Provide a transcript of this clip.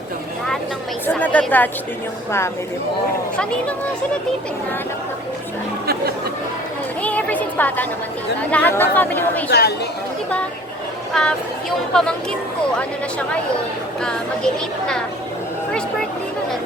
Lahat ng may So, sakit. natatouch din yung family mo. Kanina nga sila, tita, hinahanap na po siya. Eh, ever since bata naman, tita. Lahat ng family occasion. Di ba? Ah, yung pamangkin ko, ano na siya ngayon, mag-8 na. First birthday na.